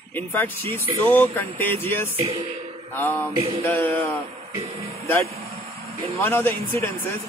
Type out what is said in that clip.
In fact, she's so contagious that in one of the incidences,